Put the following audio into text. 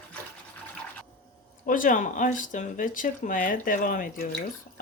Ocağımı açtım ve çırpmaya devam ediyoruz.